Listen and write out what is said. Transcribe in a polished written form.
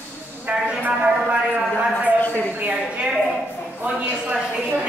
Takže mama dovarila 28 fliaš džemu, odniesla 4.